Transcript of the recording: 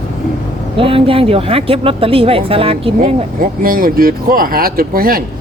ล่างอย่างเดียวหาเก็บลอตเตอรี่ไว้สลากกินแบ่งไว้ 61 ยืดข้อหาจนพอแห้ง